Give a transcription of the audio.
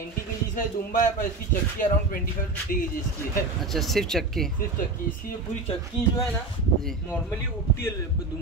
90 kg का दुम्बा है, पर इसकी चक्की अराउंड 25-50 kg की है। अच्छा, सिर्फ चक्की? सिर्फ चक्की। इसकी जो पूरी चक्की जो है ना जी, नॉर्मली उठती है।